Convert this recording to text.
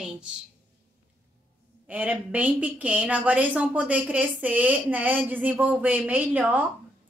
Gente, era bem pequeno, agora eles vão poder crescer, né, desenvolver melhor.